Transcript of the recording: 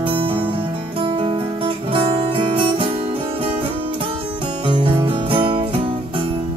(no speech)